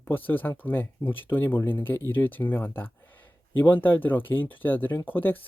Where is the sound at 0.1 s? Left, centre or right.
Left.